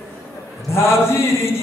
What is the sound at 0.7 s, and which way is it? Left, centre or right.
Speech, left.